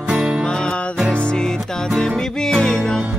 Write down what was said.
Madrecita de mi vida.